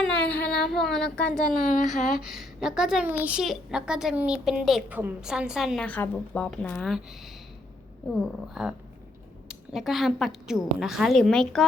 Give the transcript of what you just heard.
นายธนพงศ์อนุกาญจนานะคะ แล้วก็จะมีชื่อ แล้วก็จะมีเป็นเด็กผมสั้นๆนะคะบ๊อบบ๊อบนะ อยู่ครับ แล้วก็ทำปักจู่นะคะ หรือไม่ก็